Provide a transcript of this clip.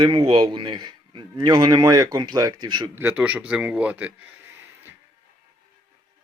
Зимував у них. В нього немає комплектів для того, щоб зимувати.